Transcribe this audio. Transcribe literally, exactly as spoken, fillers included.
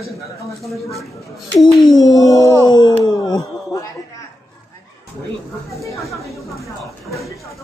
哦。